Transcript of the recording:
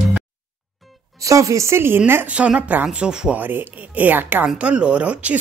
Sophie e Celine sono a pranzo fuori e accanto a loro ci